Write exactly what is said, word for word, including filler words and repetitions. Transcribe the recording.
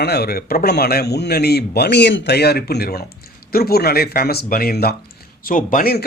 ஒரு பிரபலமான முன்னணி பனியன் தயாரிப்பு நிறுவனம். திருப்பூர்னாலே ஃபேமஸ் பனியன் தான். ஸோ பனியன்.